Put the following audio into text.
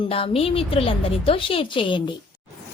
మీ మిత్రులందరితో share చేయండి.